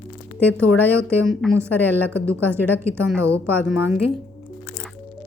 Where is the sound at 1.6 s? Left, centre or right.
Centre.